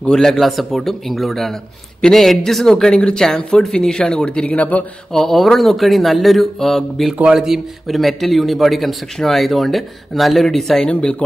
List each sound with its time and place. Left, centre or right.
0.0 s speech: centre
0.3 s speech: centre
4.5 s a man's voice: left
5.1 s speech: centre
7.3 s a man's voice: centre
11.0 s speech: centre